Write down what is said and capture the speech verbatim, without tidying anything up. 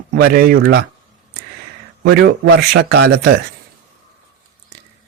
വരെയുള്ള ഒരു വർഷക്കാലത്ത്.